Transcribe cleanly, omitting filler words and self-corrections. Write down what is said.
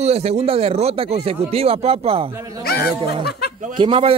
De segunda derrota consecutiva, papá. A ver, ¿qué más? ¿Quién más va?